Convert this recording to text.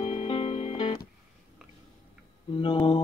No.